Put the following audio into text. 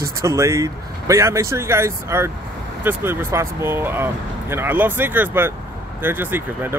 Just delayed. But yeah, make sure you guys are fiscally responsible. You know, I love sneakers, but they're just sneakers, man.